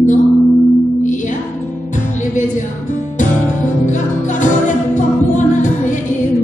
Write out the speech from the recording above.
Но я лебедям, как корове попона, я им.